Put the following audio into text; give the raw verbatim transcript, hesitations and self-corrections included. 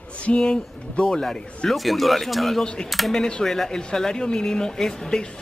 cien dólares. Lo curioso, cien dólares, chaval. Amigos, es que en Venezuela el salario mínimo es de